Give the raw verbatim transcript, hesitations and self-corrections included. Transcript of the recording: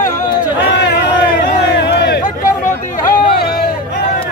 Modi.